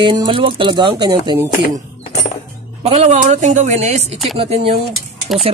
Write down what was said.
Maluwag talaga ang kanyang timing chain. Pangalawa, una natin gawin is i-check natin yung toser.